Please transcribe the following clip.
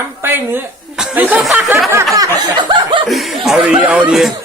ำใต้เนื้อ เอาดีเอาดี